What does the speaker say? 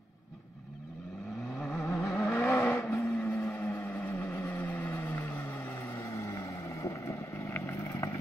(no speech)